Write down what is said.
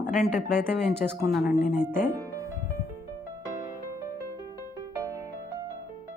2 ట్రిప్లు అయితే వేయించేసుకున్నానండి నేనైతే.